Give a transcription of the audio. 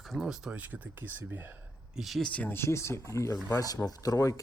Ну, стоечки такі собі. І чисті, і не чисті, і, як бачимо, в тройки.